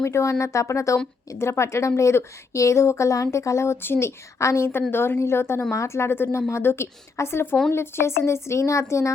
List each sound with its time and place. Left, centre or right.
0.0 s speech: left